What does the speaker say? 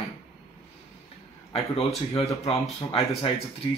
I could also hear the prompts from either sides of the